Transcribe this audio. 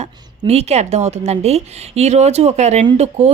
మీకే అర్థమవుతుందండి. ఈరోజు ఒక 2